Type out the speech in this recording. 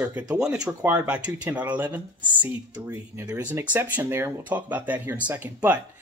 Circuit, the one that's required by 210.11c3. Now, there is an exception there, and we'll talk about that here in a second. But